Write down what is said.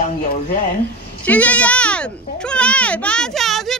徐学远，出来，把枪举。